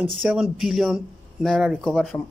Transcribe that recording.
7 billion naira recovered from